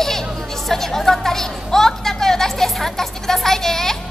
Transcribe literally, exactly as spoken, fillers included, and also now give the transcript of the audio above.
ひ一緒に踊ったり大きな声を出して参加してくださいね。